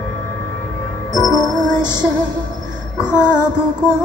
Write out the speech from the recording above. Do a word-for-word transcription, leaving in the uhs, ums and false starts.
我爱谁，跨不过。